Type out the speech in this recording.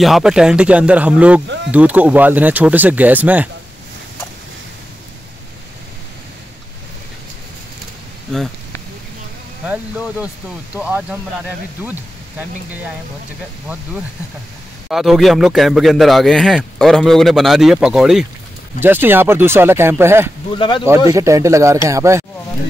यहाँ पर टेंट के अंदर हम लोग दूध को उबाल रहे हैं छोटे से गैस में। हेलो दोस्तों, तो आज हम बना रहे हैं अभी दूध। कैंपिंग के लिए आए हैं बहुत जगह, बहुत दूर। बात होगी, हम लोग कैंप के अंदर आ गए हैं और हम लोगों ने बना दी है पकौड़ी। जस्ट यहाँ पर दूसरा वाला कैंप है और देखिए टेंट लगा रखे हैं यहाँ पे।